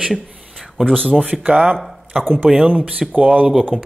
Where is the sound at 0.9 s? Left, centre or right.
Centre.